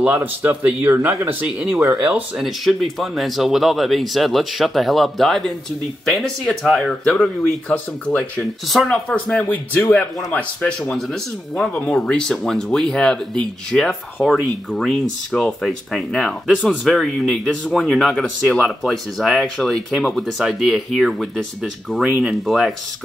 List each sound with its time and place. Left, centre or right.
0.0 s speech: right
2.3 s speech: centre
7.1 s speech: centre
8.4 s speech: centre
10.8 s speech: centre